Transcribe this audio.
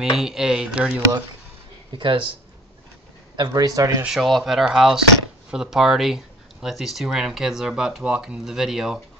Me a dirty look because everybody's starting to show up at our house for the party. Like these two random kids are about to walk into the video.